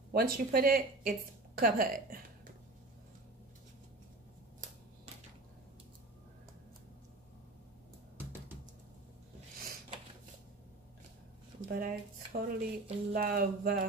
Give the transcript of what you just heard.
Once you put it, it's kaput. But I totally love